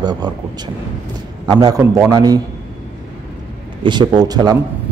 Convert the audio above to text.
ব্যবহার করছেন। আমরা এখন বনানী এসে পৌঁছালাম।